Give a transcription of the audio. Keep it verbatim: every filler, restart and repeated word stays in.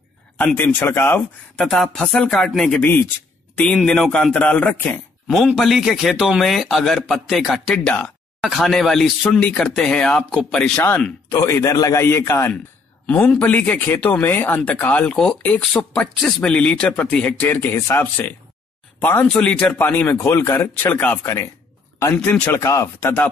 अंतिम छिड़काव तथा फसल काटने के बीच तीन दिनों का अंतराल रखें। मूंगफली के खेतों में अगर पत्ते का टिड्डा खाने वाली सुंडी करते हैं आपको परेशान, तो इधर लगाइए कान। मूंगफली के खेतों में अंतकाल को एक सौ पच्चीस मिलीलीटर प्रति हेक्टेयर के हिसाब से पाँच सौ लीटर पानी में घोलकर छिड़काव करें। अंतिम छिड़काव तथा।